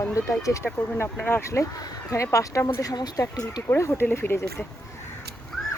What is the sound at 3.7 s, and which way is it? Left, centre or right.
Speech, left.